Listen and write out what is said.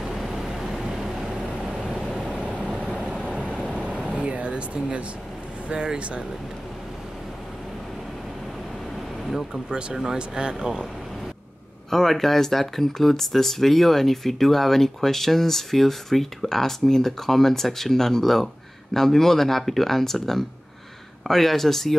Yeah, this thing is very silent. No compressor noise at all. Alright guys, that concludes this video, and if you do have any questions, feel free to ask me in the comment section down below, and I'll be more than happy to answer them. Alright guys, I'll see you.